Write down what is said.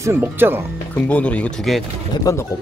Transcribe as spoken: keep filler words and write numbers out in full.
있으면 먹잖아. 근본으로 이거 두 개 햇반도.